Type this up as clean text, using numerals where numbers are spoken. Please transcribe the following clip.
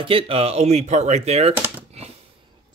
It. Only part right there.